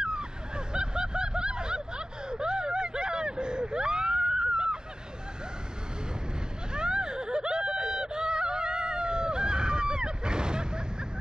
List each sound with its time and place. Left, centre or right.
0.0 s a sound: right
0.7 s snicker: right
6.7 s snicker: right